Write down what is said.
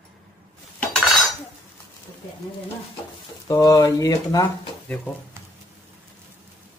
तो ये अपना देखो।